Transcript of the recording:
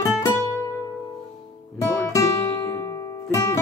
0, 3, 3.